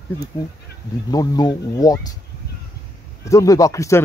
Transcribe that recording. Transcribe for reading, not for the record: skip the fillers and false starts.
These people did not know what they don't know about Christian.